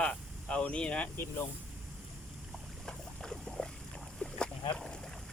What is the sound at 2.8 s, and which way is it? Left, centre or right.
Boat, centre.